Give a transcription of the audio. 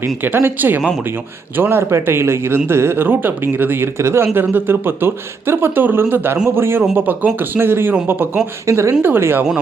அப்படின்னு கேட்டால் நிச்சயமாக முடியும். ஜோலார்பேட்டையில் இருந்து ரூட் அப்படிங்கிறது இருக்கிறது. அங்கேருந்து திருப்பத்தூர், திருப்பத்தூர்லேருந்து தருமபுரியும் ரொம்ப பக்கம், கிருஷ்ணகிரியும் ரொம்ப பக்கம். இந்த ரெண்டு வழியாகவும்.